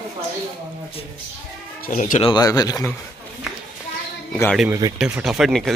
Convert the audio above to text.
चलो चलो, bye bye Lucknow. गाड़ी में बैठे फटाफट निकल।